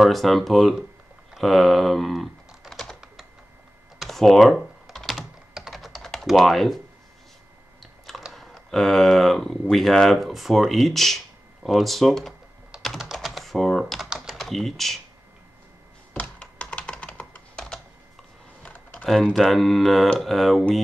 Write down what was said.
For example, for, while. We have for each also, for each, and then we